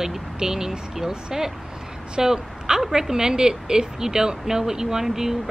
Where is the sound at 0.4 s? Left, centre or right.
Centre.